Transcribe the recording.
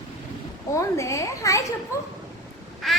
ఓందే, hi చెప్పు.